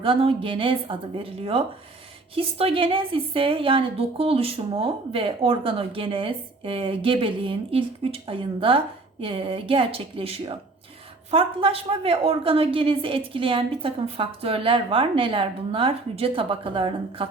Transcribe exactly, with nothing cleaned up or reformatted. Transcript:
Organogenez adı veriliyor. Histogenez ise yani doku oluşumu ve organogenez e, gebeliğin ilk üç ayında e, gerçekleşiyor. Farklılaşma ve organogenezi etkileyen bir takım faktörler var. Neler bunlar? Hücre tabakalarının